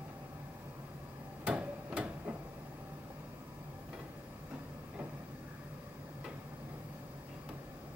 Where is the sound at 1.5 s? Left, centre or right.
Centre.